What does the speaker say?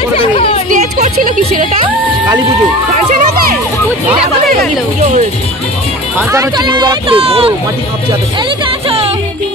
Stage করছিল কিসের ওটা? কালী পুজো। ফাংশন হবে? পুচকিটা কোথায় গেল? পুজো হয়েছে, ফাংশন হচ্ছে নিউ ব্যারাকপুরে, বড় মাটি কাঁপছে। এদিকে আসো।